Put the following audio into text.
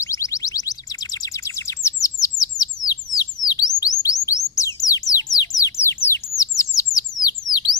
(no speech)